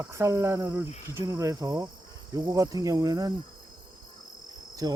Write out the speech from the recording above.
박살나노를 기준으로 해서 요거 같은 경우에는 제가